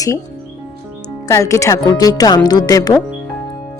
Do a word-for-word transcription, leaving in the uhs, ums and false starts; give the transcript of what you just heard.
কালকে ঠাকুরকে একটু আমদুধ দেব।